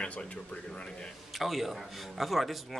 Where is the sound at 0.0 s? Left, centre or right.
Left.